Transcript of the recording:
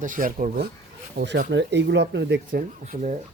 Share করব। অবশ্যই আপনারা এইগুলো আপনারা দেখছেন আসলে।